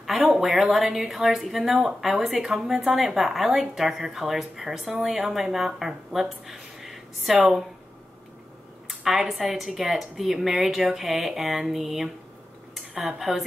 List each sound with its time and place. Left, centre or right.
0.3 s speech: centre
8.8 s speech: centre